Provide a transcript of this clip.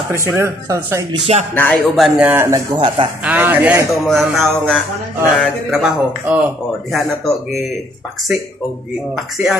Treasurer sa iglesia. Naay uban nga nagkuha ta. Kay kani ato mga tao nga nagtrabaho. Oh, diha na to gi paksi o gi paksi.